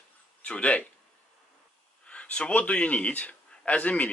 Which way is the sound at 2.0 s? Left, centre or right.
Left.